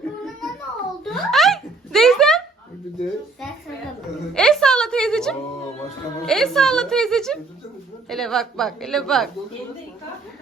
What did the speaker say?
Burnuna ne oldu? Ay teyzem. Bir de Ben sana El salla teyzeciğim. Oo, başka başka. El salla teyzeciğim. Hele bak bak, hele bak.